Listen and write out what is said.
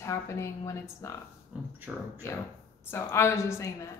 Happening when it's not. True. Yeah. So I was just saying that.